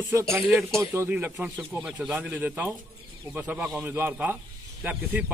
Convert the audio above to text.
उस कैंडिडेट को, चौधरी लक्ष्मण सिंह को मैं श्रद्धांजलि देता हूं, वो बसपा का उम्मीदवार था। क्या किसी